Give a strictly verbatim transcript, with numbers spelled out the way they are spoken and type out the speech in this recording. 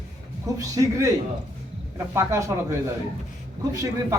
খুব শীঘ্রই এটা পাকা সড়ক হয়ে যাবে, খুব শীঘ্রই।